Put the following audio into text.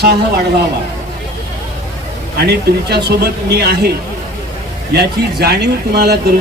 उत्साह वाढवावा आणि तुमच्यासोबत मी आहे याची जाणीव तुम्हाला करून.